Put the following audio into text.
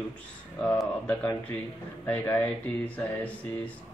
Of the country like IITs, ISCs.